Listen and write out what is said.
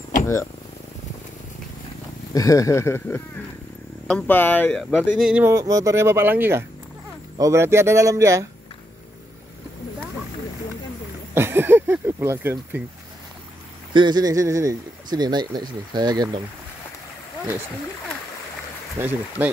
Ayo. Sampai. Berarti ini motornya Bapak Langgi kah? Oh, berarti ada dalam dia. Pulang camping. Sini, sini, sini, sini. Sini, naik, naik sini. Saya gendong. Naik sini. Naik sini, naik.